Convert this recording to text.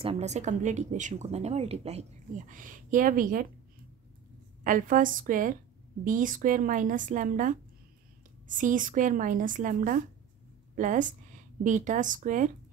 Lambda से complete equation को मैंने multiply कर दिया। Here we get alpha square b square minus lambda c square minus lambda plus beta square।